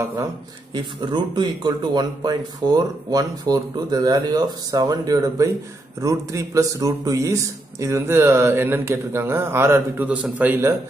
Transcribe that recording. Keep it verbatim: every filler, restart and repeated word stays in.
பார்க்கலாம். If root two equal to one point four one four two, the value of seven divided by root three plus root two is, இது வந்து என்னன்னு கேட்டிருக்காங்க RRB two thousand ஃபைவ்ல.